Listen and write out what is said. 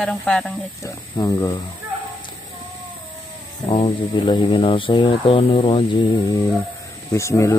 Bareng-bareng ya, Cuk. Monggo. Auzubillahi minasyaitonirrajim. Bismillah.